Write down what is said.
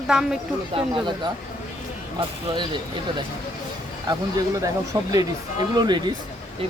দাম একটু চেঞ্জ হবে। আলাদা। মাত্র এই যে এটা দেখেন, এখন যেগুলো দেখাবো সব লেডিস, এগুলো লেডিস।